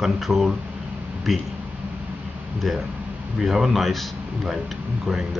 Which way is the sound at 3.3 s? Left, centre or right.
Centre.